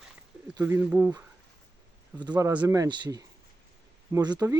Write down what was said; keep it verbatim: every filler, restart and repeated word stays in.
То він був в два рази менший. Може, то він?